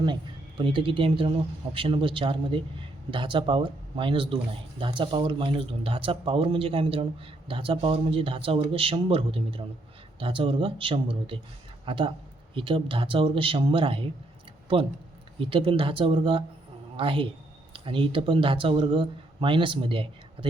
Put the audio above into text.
नाही. पण इथं किती आहे मित्रांनो? ऑप्शन नंबर 4मध्ये 10चा पॉवर -2 आहे. 10चा पॉवर -2. 10चा पॉवर म्हणजे काय मित्रांनो? 10चा पॉवर म्हणजे 10चा वर्ग 100 होते मित्रांनो. 10चा वर्ग 100 होते. आता इथं 10चा वर्ग 100 आहे, पण इथं पण 10चा वर्ग आहे आणि इथं पण 10चा वर्ग मायनसमध्ये आहे. आता.